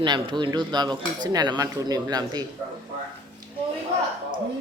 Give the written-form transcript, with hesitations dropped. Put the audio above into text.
နိုင်မထိုးရင်တို့သွားပါခုစနေနမထိုးနေမလားမသိ။